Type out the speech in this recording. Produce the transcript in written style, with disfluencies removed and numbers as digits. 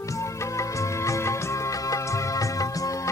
(no speech)